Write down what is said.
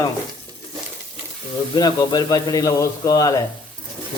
రుబ్బిన కొబ్బరి పచ్చడి ఇలా పోసుకోవాలి.